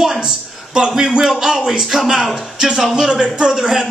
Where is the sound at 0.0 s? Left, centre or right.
Centre.